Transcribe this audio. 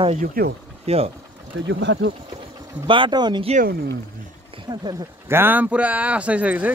यो के हो? के हो? यो बाटो। बाटो हो नि के हुनु? घाम पुरा आइसकेको छ।